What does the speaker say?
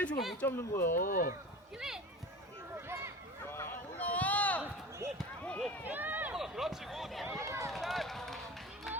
저걸 못 잡는 거야? 그렇지, good.